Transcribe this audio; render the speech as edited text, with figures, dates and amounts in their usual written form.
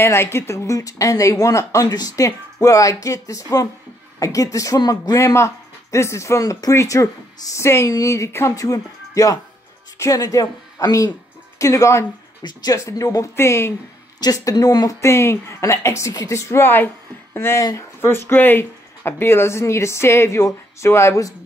And I get the loot, and they want to understand where I get this from. I get this from my grandma. This is from the preacher saying you need to come to him. Yeah, Kennedale, I mean, kindergarten was just a normal thing. Just a normal thing. And I execute this right. And then first grade, I realized I need a savior. So I was